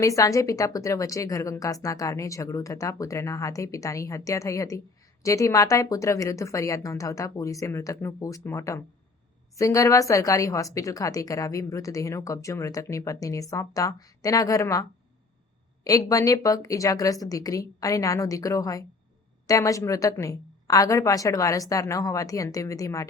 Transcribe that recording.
સાંજે પિતા પુત્ર વચ્ચે ઘરકંકાસના કારણે ઝઘડો થતા પુત્રના હાથે પિતાની હત્યા થઈ હતી, જેથી માતાએ પુત્ર વિરુદ્ધ ફરિયાદ નોંધાવતા પોલીસે મૃતકનું પોસ્ટમોર્ટમ સિંગરવા સરકારી હોસ્પિટલ ખાતે કરાવી મૃતદેહનો કબજો મૃતકની પત્નીને સોંપતા તેના ઘરમાં એક બંને પગ ઇજાગ્રસ્ત દીકરી અને નાનો દીકરો હોય તેમજ મૃતકને આગળ પાછળ વારસદાર ન હોવાથી અંતિમવિધિ માટે.